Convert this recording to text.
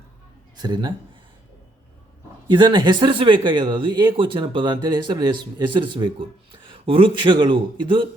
ಸರಿನಾ? ಇದನ್ನು ಹೆಸರಿಸಬೇಕಾಗ್ಯದ. ಅದು ಏಕವಚನ ಪದ ಅಂತೇಳಿ ಹೆಸರಿಸಬೇಕು. ವೃಕ್ಷಗಳು, ಇದು.